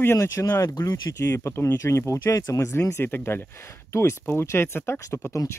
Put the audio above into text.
Начинает глючить, и потом ничего не получается, мы злимся и так далее. То есть получается так, что потом